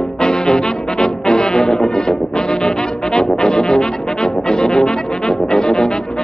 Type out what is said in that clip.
(no speech)